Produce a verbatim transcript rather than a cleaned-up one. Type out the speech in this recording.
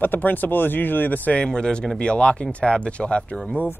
But the principle is usually the same, where there's gonna be a locking tab that you'll have to remove.